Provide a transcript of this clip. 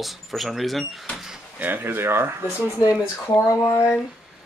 For some reason. And here they are. This one's name is Coraline.